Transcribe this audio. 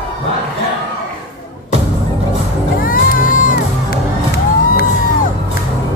Right now.